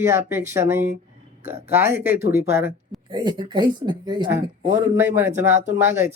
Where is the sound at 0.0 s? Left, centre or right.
Centre.